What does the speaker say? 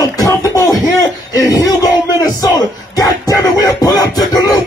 Uncomfortable here in Hugo, Minnesota. God damn it, we'll pull up to Duluth.